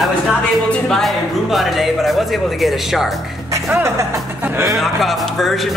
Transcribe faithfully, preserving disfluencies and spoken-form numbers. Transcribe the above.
I was not able to buy a Roomba today, but I was able to get a shark. Oh. A knockoff version.